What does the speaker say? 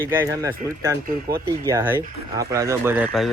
Guys, અમે સુલતાનપુર પહોંચી ગયા હે. આપણા જો બધા.